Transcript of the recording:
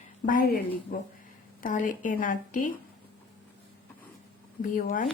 বাইরে লিখব। তাহলে nRT V1।